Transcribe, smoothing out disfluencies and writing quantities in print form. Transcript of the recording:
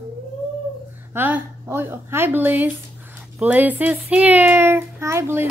Huh? Oh, hi, Bliss. Bliss is here. Hi, Bliss.